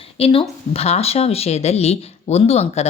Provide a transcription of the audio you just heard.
ಇನ್ನು ಭಾಷಾ ವಿಷಯದಲ್ಲಿ 1 ಅಂಕದ.